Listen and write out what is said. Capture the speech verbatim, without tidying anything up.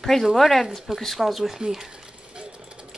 Praise the Lord, I have this Book of Skulls with me.